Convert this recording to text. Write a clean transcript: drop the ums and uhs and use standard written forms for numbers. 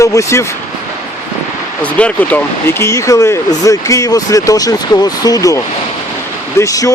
Автобусів з Беркутом, які їхали з Києво-Святошинського суду, де